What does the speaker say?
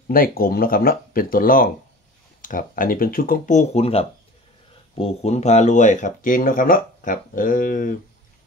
ในกลมเนาะครับเนาะเป็นตัวร่อง ครับ อันนี้เป็นชุดของปูขุนครับ ปูขุนพารวยครับ เก่งเนาะครับเนาะครับ เออ